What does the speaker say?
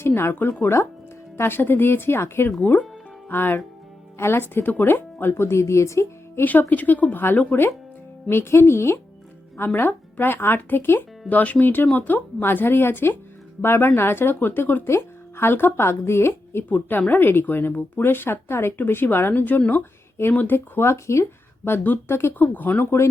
নারকোল কোড়া, তার সাথে দিয়েছি আখের গুড় আর এলাচ থেতো করে অল্প দিয়ে দিয়েছি। এই সব কিছুকে খুব ভালো করে মেখে নিয়ে আমরা প্রায় 8 থেকে 10 মিনিটের মতো মাঝারি আছে বারবার নাড়াচাড়া করতে করতে হালকা পাক দিয়ে এই পুরটা আমরা রেডি করে নেব। পুরের স্বাদটা আরেকটু বেশি বাড়ানোর জন্য এর মধ্যে খোয়া ক্ষীর বা দুধটাকে খুব ঘন করে।